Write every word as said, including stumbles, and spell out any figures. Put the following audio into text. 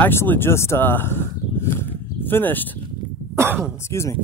Actually just uh, finished, excuse me.